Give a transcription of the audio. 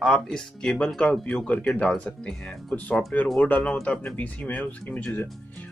आप इस केबल का उपयोग करके डाल सकते हैं। कुछ सॉफ्टवेयर और डालना होता है अपने पीसी में, उसकी मुझे।